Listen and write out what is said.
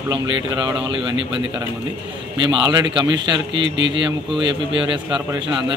Problem లేట్గా రావడం వల్ల ఇవన్నీ ఇబ్బందికరంగా ఉంది. మేము ఆల్రెడీ కమిషనర్కి, డీజీఎంకు, AP beverage corporation అందరికీ.